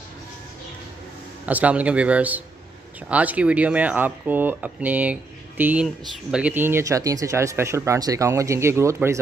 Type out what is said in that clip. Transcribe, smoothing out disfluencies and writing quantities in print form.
अस्सलाम वालेकुम व्यूअर्स, आज की वीडियो में आपको अपने तीन से चार स्पेशल प्लांट्स दिखाऊंगा जिनकी ग्रोथ बड़ी।